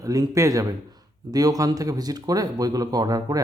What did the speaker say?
Link পেয়ে যাবেন, দিয়ে ওখান থেকে ভিজিট করে বইগুলোকে অর্ডার করে।